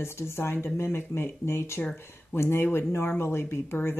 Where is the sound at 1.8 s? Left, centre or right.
Left.